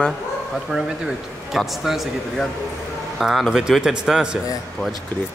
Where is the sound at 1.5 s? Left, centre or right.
Centre.